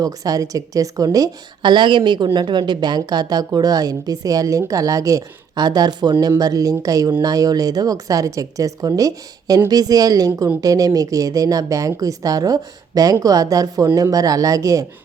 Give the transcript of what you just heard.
ఒకసారి చెక్ చేసుకోండి. అలాగే మీకు ఉన్నటువంటి బ్యాంక్ ఖాతా కూడా ఎన్పిసిఐ లింక్, అలాగే ఆధార్ phone number link అయి ఉన్నాయో లేదో ఒకసారి చెక్ చేసుకోండి. ఎన్పిసిఐ లింక్ ఉంటేనే మీకు ఏదైనా బ్యాంకు ఇస్తారో bank Aadhaar phone number అలాగే.